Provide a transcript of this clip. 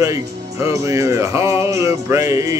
Hubby, holiday.